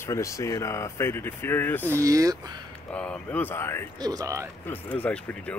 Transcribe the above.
Finished seeing Fate of the Furious. Yep. It was alright. It was alright. It was actually pretty dope.